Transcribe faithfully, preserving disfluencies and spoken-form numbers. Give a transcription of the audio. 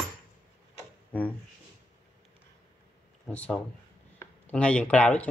សូន្យថ្ងៃយើងប្រើដូច។